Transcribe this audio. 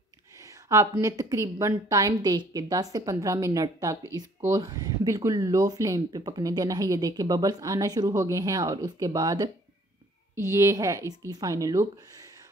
आपने तकरीबन टाइम देख के 10 से 15 मिनट तक इसको बिल्कुल लो फ्लेम पे पकने देना है। ये देखिए बबल्स आना शुरू हो गए हैं और उसके बाद ये है इसकी फाइनल लुक।